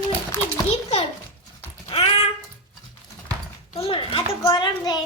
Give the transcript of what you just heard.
Deep કર. આ મમ્મા, આ તો ગરમ રહે.